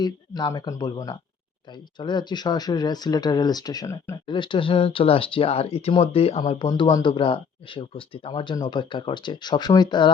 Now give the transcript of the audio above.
নাম এখন বলবো না, তাই চলে যাচ্ছি সরাসরি সিলেটের রেল স্টেশনে। রেল স্টেশনে চলে আসছি, আর ইতিমধ্যেই আমার বন্ধু বান্ধবরা এসে উপস্থিত, আমার জন্য অপেক্ষা করছে। সবসময় তারা।